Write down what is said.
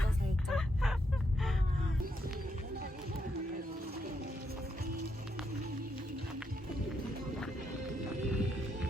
살짝.